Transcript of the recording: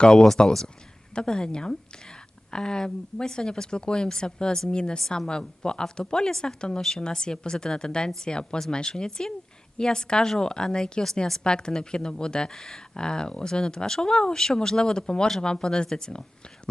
Цікавого сталося? Доброго дня. Ми сьогодні поспілкуємося про зміни саме по автополісах, тому що у нас є позитивна тенденція по зменшенню цін. Я скажу, на які основні аспекти необхідно буде звернути вашу увагу, що, можливо, допоможе вам понизити ціну.